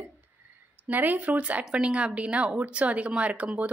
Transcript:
நிறைய fruits add பண்ணிங்க அப்படின்னா ஓட்ஸும் அதிகமாக இருக்கும்போது.